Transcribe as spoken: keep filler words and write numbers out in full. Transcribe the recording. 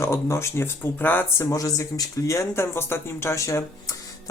Odnośnie współpracy, może z jakimś klientem w ostatnim czasie.